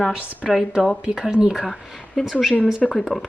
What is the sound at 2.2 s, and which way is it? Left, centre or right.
Speech, centre.